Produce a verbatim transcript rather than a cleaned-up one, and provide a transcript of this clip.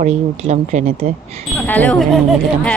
পরেই উঠলাম ট্রেনেতে। হ্যালো। তারপরে নেমে গেলাম।